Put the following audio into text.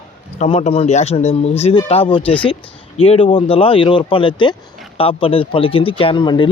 టమాటా మండి action అనేది ముగిసింది. Top వచ్చేసి 720 రూపాయలు అయితే టాప్ అనేది పలికింది క్యాన్ మండీలో.